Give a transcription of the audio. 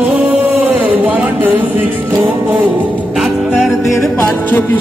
12600। ডাক্তারদের পাচ্ছ কি?